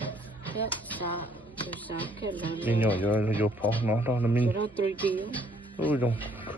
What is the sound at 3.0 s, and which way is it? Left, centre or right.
Speech, centre.